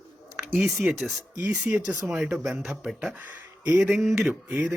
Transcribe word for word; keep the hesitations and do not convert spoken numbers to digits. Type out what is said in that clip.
E C H S E C H എസുമായിട്ട് ബന്ധപ്പെട്ട ഏതെങ്കിലും ഏതെങ്കിലും.